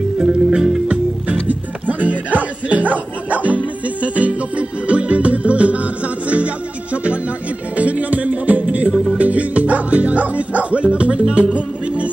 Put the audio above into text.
From here that you see, Mrs. She go flip with the little shots she have itch up on her hip. She no remember about the King Royal. Well, a friend and company.